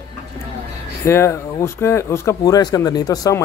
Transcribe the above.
ये उसका पूरा इसके अंदर नहीं तो सम।